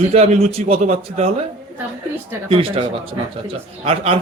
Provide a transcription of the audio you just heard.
দুইটা আমি লুচি কত পাচ্ছি তাহলে? তারপর 30 টাকা। 30 টাকা পাচ্ছেন। আচ্ছা আচ্ছা। আর আর।